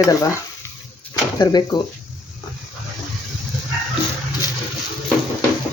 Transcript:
ಇದಲ್ವಾ, ತರಬೇಕು.